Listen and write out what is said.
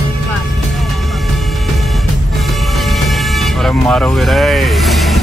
अरे मारोगे रे।